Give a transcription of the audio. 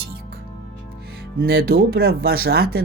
Недобре вважати.